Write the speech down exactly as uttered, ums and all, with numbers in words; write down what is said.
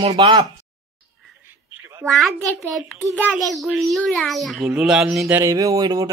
मोर बाप। वाह दे पेप्सी डाले गुल्लू लाल। गुल्लू लाल नहीं धरे बे वो।